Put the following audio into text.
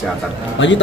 Kesehatan.